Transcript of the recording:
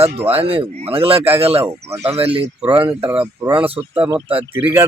ದ್ವಾಮಿ ಮನಗಲಕ್ಕಾಗಲ್ಲ. ಮಠದಲ್ಲಿ ಪುರಾಣ ಇಟ್ಟಾರ, ಪುರಾಣ ಸುತ್ತಮುತ್ತ ತಿರುಗಾಡ.